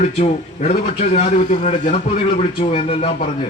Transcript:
വിളിച്ചു, ഇടതുപക്ഷ ജനാധിപത്യ മുന്നണിയുടെ ജനപ്രതിനിധികൾ വിളിച്ചു എന്നെല്ലാം പറഞ്ഞ്.